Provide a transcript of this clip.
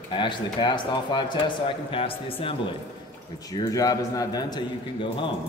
I actually passed all 5 tests, so I can pass the assembly. But your job is not done till you can go home.